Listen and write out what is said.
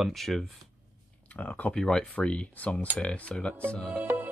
Bunch of copyright-free songs here, so let's.